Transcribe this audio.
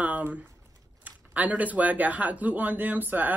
I noticed where I got hot glue on them, so I